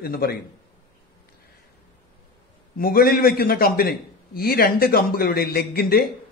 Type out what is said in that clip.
എന്ന് പറയുന്നു. മുകളിൽ വയ്ക്കുന്ന കമ്പിന് ഈ രണ്ട് കമ്പുകളുടെ ലെഗിന്റെ